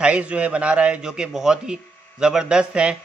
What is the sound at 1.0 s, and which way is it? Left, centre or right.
A man's voice, centre.